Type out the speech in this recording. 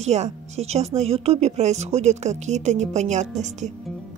Сейчас на ютубе происходят какие-то непонятности.